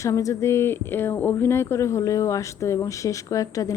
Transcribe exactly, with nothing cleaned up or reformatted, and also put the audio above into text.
স্বামী যদি অভিনয় করে হলেও আসতো এবং শেষ কয়েকটা দিন।